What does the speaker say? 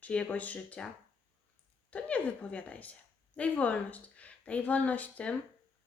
czyjegoś życia, to nie wypowiadaj się. Daj wolność. Daj wolność tym,